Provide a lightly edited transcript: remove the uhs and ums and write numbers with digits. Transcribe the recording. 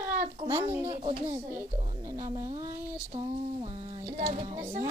У мене не одне відео не набирає 100 лайків. Віднеси.